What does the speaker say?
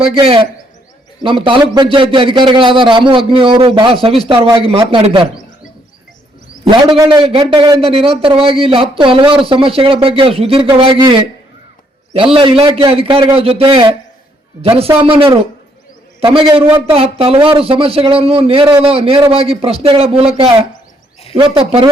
ಬಗ್ಗೆ ನಮ್ಮ ತಾಲೂಕ್ ಪಂಚಾಯತಿ ಅಧಿಕಾರಿಗಳಾದ ರಾಮು ಅಗ್ನಿ ಅವರು ಬಹಳ ಸವಿಸ್ತಾರವಾಗಿ ಮಾತನಾಡಿದ್ದಾರೆ. 2 ಗಂಟೆಗಳಿಂದ ನಿರಂತರವಾಗಿ ಇಲ್ಲಿ 10 ಹಲವಾರು ಸಮಸ್ಯೆಗಳ ಬಗ್ಗೆ ಸುದೀರ್ಘವಾಗಿ ಎಲ್ಲ ಇಲಾಖೆ ಅಧಿಕಾರಿಗಳ ಜೊತೆ ಜನಸಾಮಾನ್ಯರು ತಮಗೆ ಇರುವಂತಹ 10 ಹಲವಾರು ಸಮಸ್ಯೆಗಳನ್ನು ನೇರವಾಗಿ ಪ್ರಶ್ನೆಗಳ ಮೂಲಕ ಇವತ್ತು.